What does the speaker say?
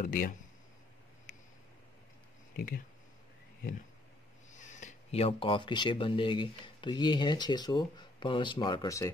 कर दिया, ठीक है, ये आपका ऑफ की शेप बन जाएगी। तो ये है 605 मार्कर से।